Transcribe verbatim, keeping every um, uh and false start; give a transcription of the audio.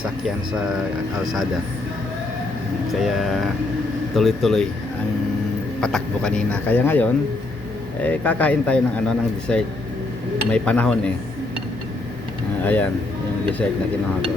Sasakyan sa kalsada. Kaya tuloy-tuloy ang patakbo kanina. Kaya ngayon, eh, kakain tayo ng ano, ng dessert. May panahon eh. Ah, ayan, yung dessert na kinuha ko.